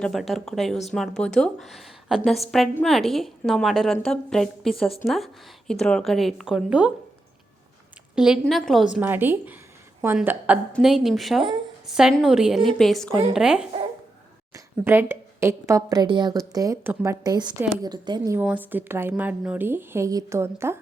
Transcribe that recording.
Butter ಕೂಡ use ಮಾಡ್ಬೋದು. ಅದನ್ನ ಸ್ಪ್ರೆಡ್ ಮಾಡಿ ನಾವು ಮಾಡಿರೋಂಥ ಬ್ರೆಡ್ ಪೀಸಸ್ನ ಇದರೊಳಗಡೆ ಇಟ್ಕೊಂಡು ಲಿಡ್ನ ಕ್ಲೋಸ್ ಮಾಡಿ ಒಂದು 15 ನಿಮಿಷ ಸಣ್ಣ ಉರಿಯಲ್ಲಿ ಬೇಯಿಸ್ಕೊಂಡ್ರೆ bread egg puff ready ಆಗುತ್ತೆ. ತುಂಬ ಟೇಸ್ಟಿಯಾಗಿರುತ್ತೆ. ನೀವು ಒಂದ್ಸತಿ ಟ್ರೈ ಮಾಡಿ ನೋಡಿ ಹೇಗಿತ್ತು ಅಂತ.